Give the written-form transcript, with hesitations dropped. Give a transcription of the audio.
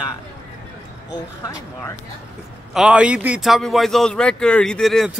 Oh, hi, Mark. Oh, he beat Tommy Wiseau's record. He did it in